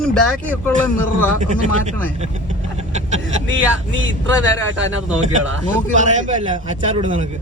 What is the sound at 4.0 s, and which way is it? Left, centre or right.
Speech, right.